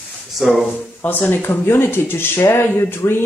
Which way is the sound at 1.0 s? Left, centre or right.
Left.